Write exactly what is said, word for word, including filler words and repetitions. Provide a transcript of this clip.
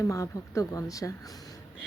মা ভক্ত গনসা।